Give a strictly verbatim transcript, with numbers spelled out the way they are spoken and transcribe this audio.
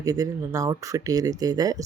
ಆಗಿದ್ದೀನಿ. ನನ್ನ ಔಟ್ಫಿಟ್ ಈ ರೀತಿ ಇದೆ.